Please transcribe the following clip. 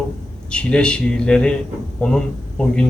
Çile şiirleri onun o gün.